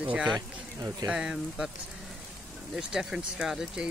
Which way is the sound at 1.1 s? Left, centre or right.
Centre.